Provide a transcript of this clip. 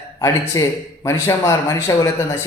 അടിച്ച് മനുഷ്യന്മാർ മനുഷ്യകുലത്തെ.